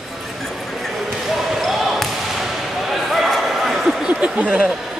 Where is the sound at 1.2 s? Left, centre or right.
Centre.